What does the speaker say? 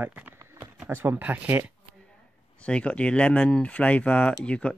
That's one packet. So you got the lemon flavour, you got